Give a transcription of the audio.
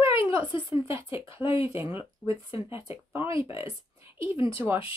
Wearing lots of synthetic clothing with synthetic fibres, even to our